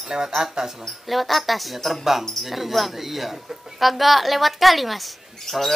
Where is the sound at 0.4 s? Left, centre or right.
Centre.